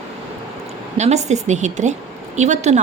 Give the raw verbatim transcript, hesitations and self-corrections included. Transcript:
ನಮಸ್ತೆ ಸ್ನೇಹಿತರೆ, ಇವತ್ತು ನಾವು.